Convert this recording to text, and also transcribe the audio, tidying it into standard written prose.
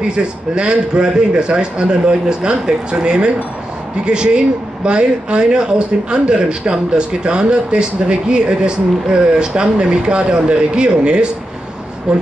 Dieses Landgrabbing, das heißt, anderen Leuten das Land wegzunehmen, die geschehen, weil einer aus dem anderen Stamm das getan hat, dessen Stamm nämlich gerade an der Regierung ist. Und